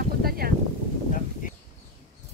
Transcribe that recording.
Punta niya.